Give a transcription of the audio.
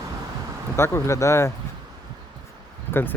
Так виглядає.